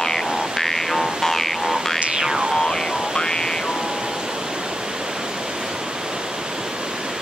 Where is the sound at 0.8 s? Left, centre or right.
Centre.